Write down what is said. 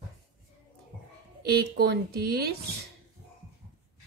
29.